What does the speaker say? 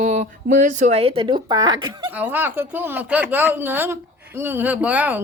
มือสวยแต่ดูปาก เอาผ้าคือมาเก็บแล้วเงินเฮ็ดบ่แล้ว